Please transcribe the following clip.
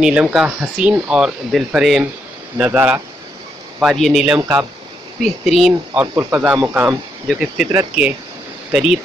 नीलम का हसीन और दिलफरेब नज़ारा, वादी नीलम का बेहतरीन और पुरफ़ज़ा मुकाम जो कि फ़ितरत के करीब।